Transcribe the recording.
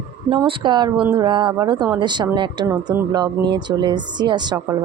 নমস্কার বন্ধুরা, আবারও তোমাদের সামনে একটা নতুন ব্লগ নিয়ে চলে এসেছি। আর সকালবেলা।